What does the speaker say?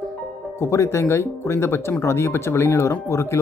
கொப்பரை தேங்காய் குறைந்தபட்சம் மற்றும் அதிகபட்ச விலை நிலவரம் ஒரு கிலோ.